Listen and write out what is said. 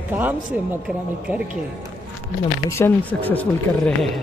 काम से मकरामी करके अपना मिशन सक्सेसफुल कर रहे हैं।